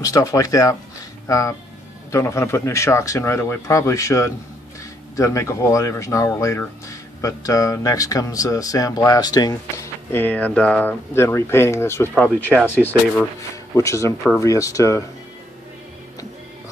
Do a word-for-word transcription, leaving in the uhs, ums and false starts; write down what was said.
Stuff like that. Uh, don't know if I'm gonna put new shocks in right away. Probably should. Doesn't make a whole lot of difference an hour later. But uh, next comes uh, sandblasting and uh, then repainting this with probably Chassis Saver, which is impervious to